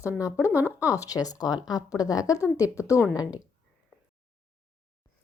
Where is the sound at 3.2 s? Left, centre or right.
Left.